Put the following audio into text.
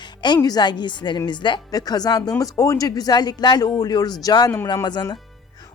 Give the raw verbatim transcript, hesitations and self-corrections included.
En güzel giysilerimizle ve kazandığımız onca güzelliklerle uğurluyoruz canım Ramazan'ı.